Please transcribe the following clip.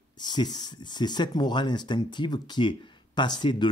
C'est cette morale instinctive qui est passée de